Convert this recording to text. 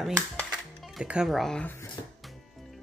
Let me get the cover off.